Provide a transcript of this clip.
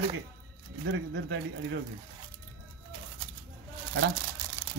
ഇതെടുത്ത് അടിയിൽ വെക്ക്. എടാ.